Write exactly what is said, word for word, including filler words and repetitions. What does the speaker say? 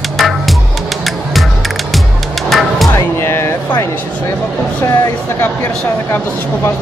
Fajnie, fajnie się czuję, bo kurczę, jest taka pierwsza, taka dosyć poważna.